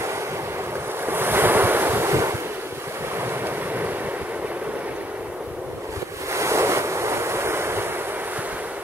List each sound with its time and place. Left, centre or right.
1.0 s waves: right
3.2 s waves: right
6.3 s waves: right